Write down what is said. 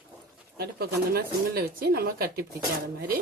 அடுப்பை கொஞ்சமாக சிம்மில் வச்சு நம்ம கட்டி பிடிக்காத மாதிரி.